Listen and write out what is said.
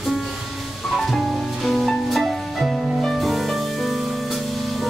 (no speech)